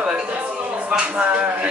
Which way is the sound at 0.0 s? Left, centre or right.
Right.